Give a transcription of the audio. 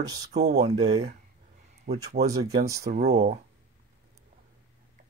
School one day, which was against the rule.